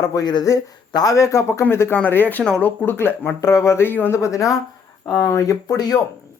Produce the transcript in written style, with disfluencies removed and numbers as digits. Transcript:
வரப்போகிறது. தவெக பக்கம் இதுக்கான ரியாக்ஷன் அவ்வளோ கொடுக்கல. மற்ற பதவி வந்து பார்த்தீங்கன்னா எப்படியோ.